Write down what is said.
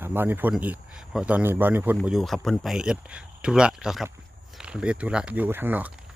บ่าวนิพนธ์อีก เพราะตอนนี้บ่าวนิพนธ์บ่อยู่ครับ เพิ่นไปเฮ็ดธุระแล้วครับ เพิ่นไปเฮ็ดธุระอยู่ทางนอก